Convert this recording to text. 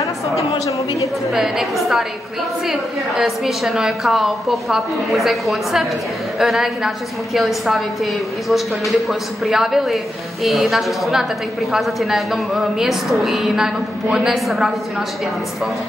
Danas ovdje možemo vidjeti neki stari klinci, smišljeno je kao pop-up muzej koncept. Na neki način smo htjeli staviti izloške ljudi koji su prijavili i naših studenata te ih prikazati na jednom mjestu i na jedno popodne se vratiti u naše djetinjstvo.